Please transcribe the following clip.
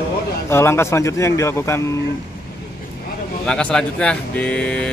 Langkah selanjutnya yang dilakukan? Langkah selanjutnya di